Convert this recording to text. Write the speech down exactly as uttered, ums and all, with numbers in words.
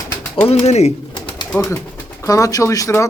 Alın deneyin. Bakın, kanat çalıştıran.